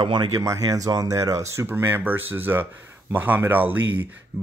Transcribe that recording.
I want to get my hands on that Superman versus Muhammad Ali.